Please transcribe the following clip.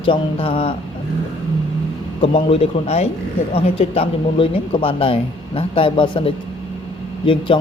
ចង់ថាកំងលុយដោយខ្លួនឯងអ្នកទាំងអស់គ្នាចុចតាមចំនួនលុយនេះក៏បានដែរណាតែបើសិនជាយើងចង់។